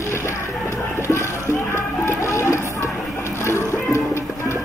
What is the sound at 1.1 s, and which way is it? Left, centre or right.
Music, left.